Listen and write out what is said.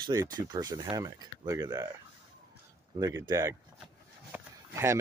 Actually a two-person hammock. Look at that. Look at that. Hammock.